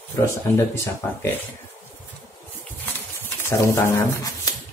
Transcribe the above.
Terus Anda bisa pakai sarung tangan.